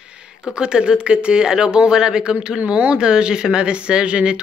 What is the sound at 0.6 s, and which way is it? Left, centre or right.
Speech, right.